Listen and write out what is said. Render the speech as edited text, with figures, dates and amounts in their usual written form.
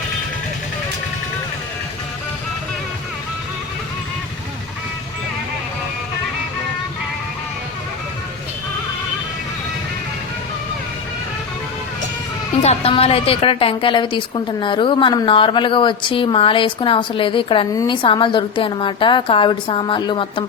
ఇంకా అత్తమ్మ అయితే ఇక్కడ టెంకాయలు అవి తీసుకుంటున్నారు. మనం నార్మల్గా వచ్చి మాల వేసుకునే అవసరం లేదు, ఇక్కడ అన్ని సామాన్లు దొరుకుతాయి అనమాట. కావిడి సామాన్లు మొత్తం.